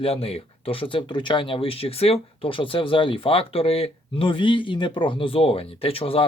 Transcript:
Для них, то що це втручання вищих сил, то що це взагалі фактори нові і непрогнозовані. Те, що зараз.